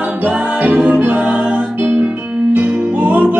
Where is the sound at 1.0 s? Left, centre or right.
Right.